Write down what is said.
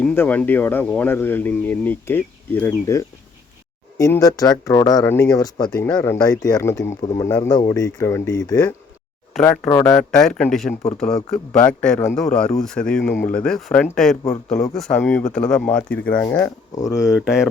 இந்த வண்டியோட ஓனர்களின் எண்ணிக்கை 2. இந்த டிராக்டரோட ரன்னிங் ஹவர்ஸ் பார்த்தீங்கன்னா 2230 மணி நேரம் தான் ஓடி இருக்கிற வண்டி இது. டிராக்டரோட டயர் கண்டிஷன் பொறுத்தளவுக்கு பேக் டயர் வந்து ஒரு 60% உள்ளது. ஃப்ரண்ட் டயர் பொறுத்தளவுக்கு சமீபத்தில் தான் மாற்றிருக்கிறாங்க. ஒரு டயர்.